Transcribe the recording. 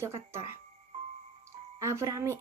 같더라. 아브라함이.